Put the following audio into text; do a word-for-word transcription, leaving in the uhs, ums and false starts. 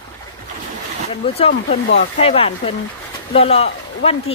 ท่านผู้ชมเพิ่นบอกไทบ้านเพิ่นรอๆวันที่